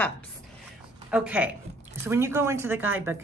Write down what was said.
Cups. Okay, so when you go into the guidebook,